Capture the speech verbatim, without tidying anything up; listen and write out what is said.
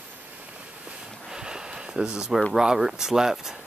This is where Robert slept.